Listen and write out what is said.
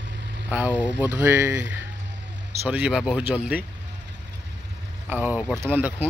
ଆଉ ବୋଧହୁଏ ସରିଯିବା ବହୁତ ଜଲ୍ଦି। ଆଉ ବର୍ତ୍ତମାନ ଦେଖୁନ୍।